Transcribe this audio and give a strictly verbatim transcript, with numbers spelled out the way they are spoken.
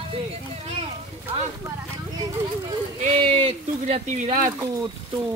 Sí. ¿Ah? Eh, tu creatividad, tu, tu.